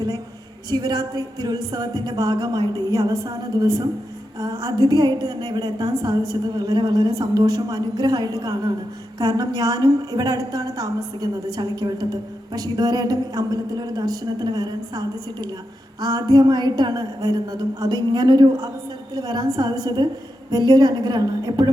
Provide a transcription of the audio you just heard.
ശിവരാത്രി തിരുത്സവത്തിന്റെ ഭാഗമായിട്ട് ഈ അവസാന ദിവസം അതിഥിയായിട്ട് തന്നെ ഇവിടെ എത്താൻ സാധിച്ചത് വളരെ വളരെ സന്തോഷവും അനുഗ്രഹമായിട്ട് കാണാണ്. കാരണം ഞാനും ഇവിടെ അടുത്താണ് താമസിക്കുന്നത്, ചളിക്കവട്ടത്ത്. പക്ഷെ ഇതുവരെയായിട്ടും അമ്പലത്തിലൊരു ദർശനത്തിന് വരാൻ സാധിച്ചിട്ടില്ല. ആദ്യമായിട്ടാണ് വരുന്നതും അത് ഇങ്ങനൊരു അവസരത്തിൽ വരാൻ സാധിച്ചത് വലിയൊരു അനുഗ്രഹമാണ്. എപ്പോഴും.